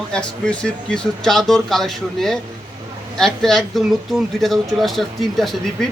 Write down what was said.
Exclusive কিছু চাদর collection নিয়ে। একটা একদম নতুন দুইটা চাদর চলে আসছে, আর তিনটা আসে রিপিট।